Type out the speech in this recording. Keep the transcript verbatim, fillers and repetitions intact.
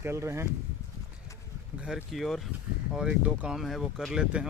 चल रहे हैं घर की ओर, और एक दो काम है वो कर लेते हैं।